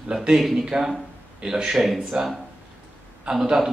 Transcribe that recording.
La tecnica e la scienza hanno dato